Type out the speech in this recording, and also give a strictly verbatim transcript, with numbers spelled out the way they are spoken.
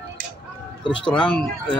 Terus terang.